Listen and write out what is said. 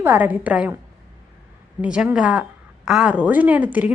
వారి అభిప్రాయం. నిజంగా ఆ రోజు నేను తిరిగి.